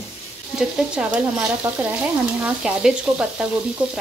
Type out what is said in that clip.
जब तक चावल हमारा पक रहा है, हम यहाँ कैबेज को, पत्ता गोभी को।